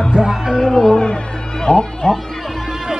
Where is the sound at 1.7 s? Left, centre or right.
Left.